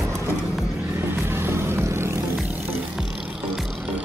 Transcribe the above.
(no speech)